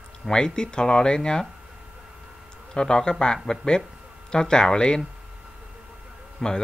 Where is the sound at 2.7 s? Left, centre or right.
Centre.